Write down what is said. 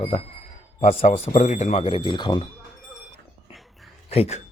आता 5-6 वाजता परत रिटर्न माघारी येतील खाऊन. ठीक.